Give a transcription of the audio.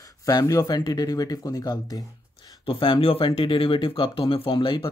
Family of anti derivative को निकालते हैं। तो family of anti derivative का अब तो हमें फॉर्मूला ही पता।